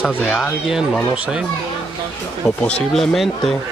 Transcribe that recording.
De alguien, no lo sé. O posiblemente.